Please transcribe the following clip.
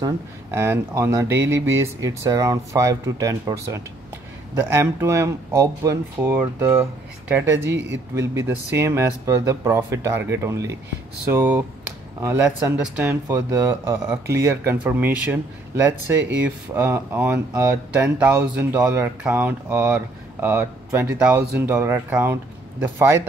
And on a daily base it's around 5 to 10%. The M2M open for the strategy, it will be the same as per the profit target only. So let's understand for the a clear confirmation. Let's say if on a $10,000 account or a $20,000 account, the 5,000